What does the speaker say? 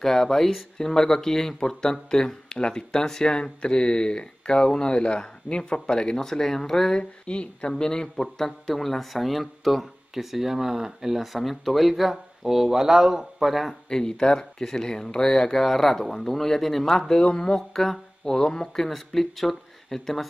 Cada país. Sin embargo, aquí es importante las distancias entre cada una de las ninfas para que no se les enrede, y también es importante un lanzamiento que se llama el lanzamiento belga o ovalado para evitar que se les enrede a cada rato. Cuando uno ya tiene más de dos moscas o dos moscas en split shot, el tema